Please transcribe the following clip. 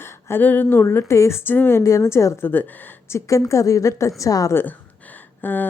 അതൊരു നുള്ളു ടേസ്റ്റിന് വേണ്ടിയാണ് ചേർത്തത്. ചിക്കൻ കറിയുടെ ചാറ്.